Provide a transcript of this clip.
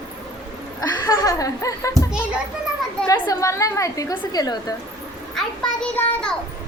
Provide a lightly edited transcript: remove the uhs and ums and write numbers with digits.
केलं होतं ना माझं. कसं मला नाही माहिती, कसं केलं होतं? आटपाडी जाधव.